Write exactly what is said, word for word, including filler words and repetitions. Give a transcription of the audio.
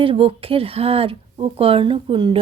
বক্ষের হার ও কর্ণকুণ্ডল।